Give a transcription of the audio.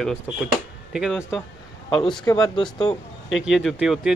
दोस्तों कुछ, ठीक है दोस्तों। और उसके बाद दोस्तों एक ये जूती होती है।